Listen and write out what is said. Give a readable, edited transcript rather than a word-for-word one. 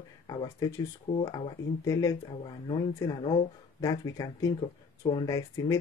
our status quo, our intellect, our anointing, and all that we can think of, to underestimate.